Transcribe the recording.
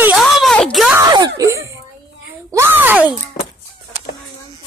Oh my god! Why?